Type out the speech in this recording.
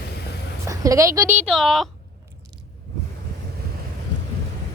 Lagay ko dito, oh.